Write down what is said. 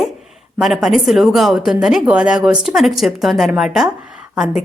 మన పని సులువుగా అవుతుందని గోదాగోష్ఠి మనకు చెప్తోందనమాట. అందుకే.